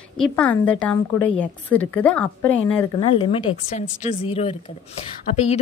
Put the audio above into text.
இப்போ அந்த டேர்ம் கூட எக்ஸ் இருக்குது. அப்புறம் என்ன இருக்குன்னா limit x tends to 0 இருக்குது. அப்போ இது.